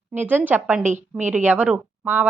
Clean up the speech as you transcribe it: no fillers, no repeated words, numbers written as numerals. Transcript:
నిజం చెప్పండి, మీరు ఎవరు? మా